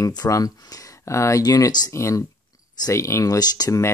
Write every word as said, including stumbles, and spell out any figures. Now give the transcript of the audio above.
From uh, units in, say, English to metric.